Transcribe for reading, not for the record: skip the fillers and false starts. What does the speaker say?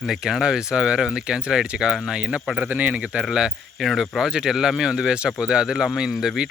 இந்த Canada visa வேறு வந்து கேன்சல் ஆகிடுச்சுக்கா. நான் என்ன பண்ணுறதுன்னே எனக்கு தெரில. என்னோடய ப்ராஜெக்ட் எல்லாமே வந்து வேஸ்ட்டாக போகுது. அது இல்லாமல் இந்த வீட்டில்.